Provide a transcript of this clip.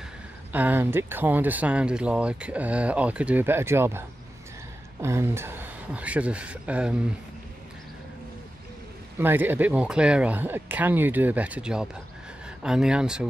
And it kind of sounded like I could do a better job, and I should have made it a bit more clearer. Can you do a better job? And the answer